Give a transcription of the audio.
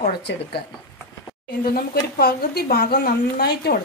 ഉടച്ചെടുക്കാൻ. എന്ത് നമുക്കൊരു പകുതി ഭാഗം നന്നായിട്ട്.